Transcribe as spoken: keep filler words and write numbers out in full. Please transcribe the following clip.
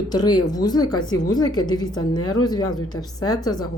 Три вузлика, ці вузлики, дивіться, не розв'язуйте, все це.